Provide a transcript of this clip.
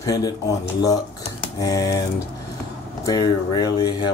Dependent on luck, and very rarely have